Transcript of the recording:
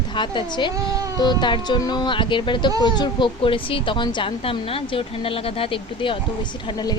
ধাত আছে, তো তার জন্য আগেরবারে তো প্রচুর ভোগ করেছি, তখন জানতাম না যে ও ঠান্ডা লাগা ধাত একটুতেই অত বেশি ঠান্ডা লেগে।